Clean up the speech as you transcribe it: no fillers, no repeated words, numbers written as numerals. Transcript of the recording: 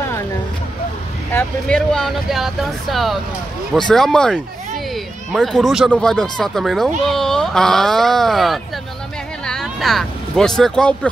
Ana. É o primeiro ano dela dançando. Você é a mãe? Sim. Mãe Coruja não vai dançar também, não? Vou. Ah! Com certeza. Meu nome é Renata. Você qual